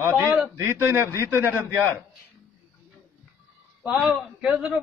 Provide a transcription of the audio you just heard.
जीतो ने, जीतो ने तैयार। पाव केसरो।